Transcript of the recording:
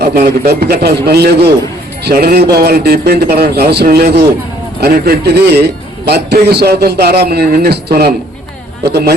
మనకు డబ్బు కట్టాల్సిన పని లేదు, సడన్గా పోవాలంటే ఇబ్బంది పడాల్సిన అవసరం లేదు అనేటువంటిది పత్రిక సోదరుల ద్వారా నేను విన్నిస్తున్నాను. ఒక.